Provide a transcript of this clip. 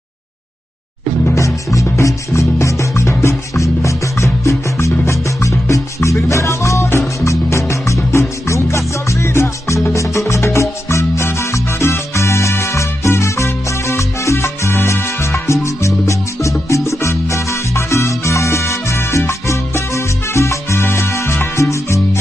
Primer amor nunca se olvida.